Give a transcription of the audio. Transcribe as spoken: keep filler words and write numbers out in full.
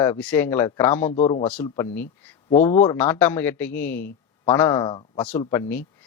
விஷயங்களை கிராமந்தோறும் வசூல் பண்ணி, ஒவ்வொரு நாட்டாமைகிட்டையும் பணம் வசூல் பண்ணி.